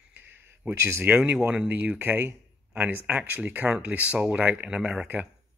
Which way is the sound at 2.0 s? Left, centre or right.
Right.